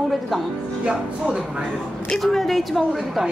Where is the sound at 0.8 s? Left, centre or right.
Right.